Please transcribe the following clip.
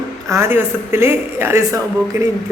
ആ ദിവസം ആകുമ്പോക്കിന് എനിക്ക്.